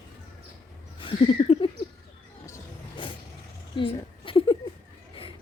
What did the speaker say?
কি?